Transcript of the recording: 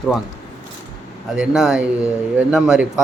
கொடுத்துருவாங்க. அது என்ன என்ன மாதிரி.